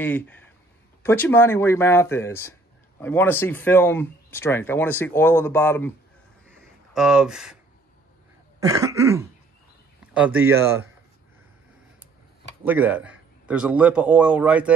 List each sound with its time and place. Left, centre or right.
0.0 s a man's voice: centre
6.6 s a sound: centre
8.5 s cough: centre
10.1 s a man's voice: centre
12.6 s a man's voice: centre